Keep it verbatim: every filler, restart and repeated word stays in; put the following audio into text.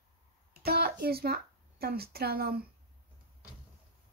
To już ma tą stroną.